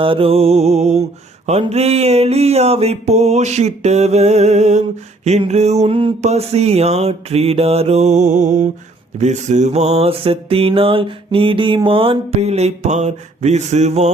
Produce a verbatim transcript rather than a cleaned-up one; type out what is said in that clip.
அன்று எலியாவை போஷித்தவர் இன்று உன் பசி ஆற்றிடாரோ? விசுவாசத்தினால் நீதிமான் பிழைப்பார். விசுவா.